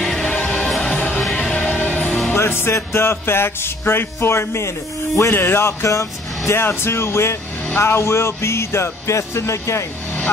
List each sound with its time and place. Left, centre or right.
0.2 s music: left
2.3 s music: left
5.3 s music: left
6.6 s music: left